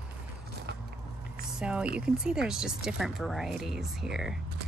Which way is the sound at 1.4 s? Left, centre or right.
Centre.